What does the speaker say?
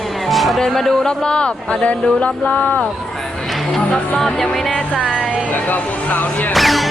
เอาเดินมาดูรอบๆเอาเดินดูรอบๆ รอบๆยังไม่แน่ใจ แล้วก็พวกเราเนี่ย